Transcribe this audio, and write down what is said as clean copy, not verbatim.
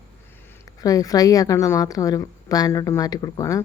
Fry ആക്കേണ്ടത് മാത്രം ഒരു പാനിലോട്ട് മാറ്റി കൊടുക്കുകയാണ്.